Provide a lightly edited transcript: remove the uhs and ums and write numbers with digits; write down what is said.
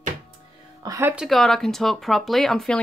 I hope to God I can talk properly. I'm feeling